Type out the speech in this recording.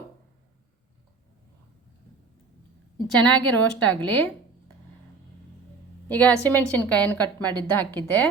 ಚೆನ್ನಾಗಿ ರೋಸ್ಟ್ ಆಗಲಿ. ಈಗ ಹಸಿಮೆಣಸಿನ್ಕಾಯನ್ನು ಕಟ್ ಮಾಡಿದ್ದು ಹಾಕಿದ್ದೆ.